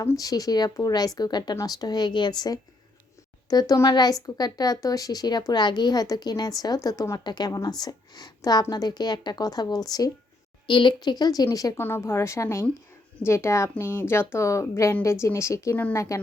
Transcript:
শিশিরাপুর rice কুকারটা নষ্ট হয়ে গিয়েছে। তো তোমার রাইস কুকারটা তো শিশিরাপুর আগেই হয়তো কিনেছো, তো তোমারটা কেমন আছে? তো আপনাদেরকে একটা কথা বলছি, ইলেকট্রিক্যাল জিনিসের কোনো ভরসা নেই, যেটা আপনি যত ব্র্যান্ডের জিনিসই কিনুন না কেন।